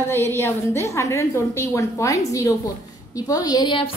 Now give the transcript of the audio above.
Area வந்து 121.04. இப்போ area of